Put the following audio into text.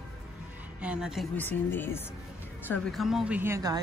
And I think we've seen these. So if we come over here, guys,